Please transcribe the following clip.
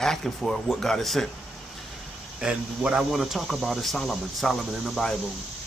Asking for what God has sent. And what I want to talk about is Solomon. Solomon in the Bible.